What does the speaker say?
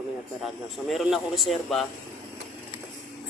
At Meralda. So meron na akong reserba.